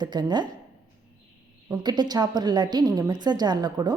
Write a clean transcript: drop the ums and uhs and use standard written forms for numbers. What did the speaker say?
எடுத்துக்கோங்க. உங்ககிட்ட சாப்பர் இல்லாட்டி நீங்கள் மிக்சர் ஜாரில் கூட.